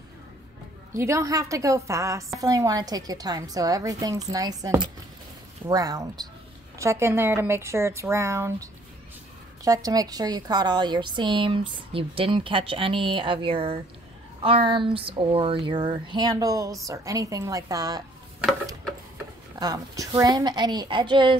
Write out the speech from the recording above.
You don't have to go fast. Definitely want to take your time so everything's nice and round. Check in there to make sure it's round. Check to make sure you caught all your seams. You didn't catch any of your arms or your handles or anything like that. Trim any edges.